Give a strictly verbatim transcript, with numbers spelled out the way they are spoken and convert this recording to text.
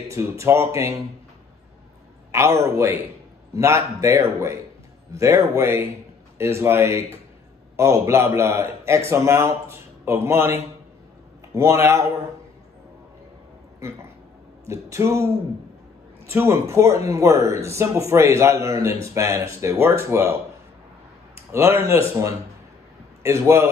To talking our way, not their way. Their way is like, oh, blah, blah, X amount of money, one hour. The two, two important words, a simple phrase I learned in Spanish that works well. Learn this one as well.